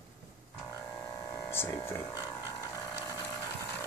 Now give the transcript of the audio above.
Same thing.